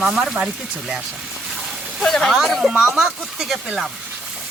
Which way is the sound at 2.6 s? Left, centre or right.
Centre.